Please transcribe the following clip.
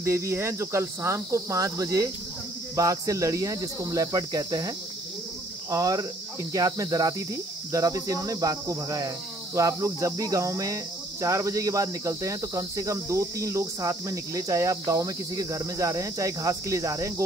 देवी है जो कल शाम को 5 बजे बाघ से लड़ी है, जिसको हम लेपर्ड कहते हैं, और इनके हाथ में दराती थी, दराती से इन्होंने बाघ को भगाया है। तो आप लोग जब भी गांव में 4 बजे के बाद निकलते हैं तो कम से कम 2-3 लोग साथ में निकले, चाहे आप गांव में किसी के घर में जा रहे हैं, चाहे घास के लिए जा रहे हैं।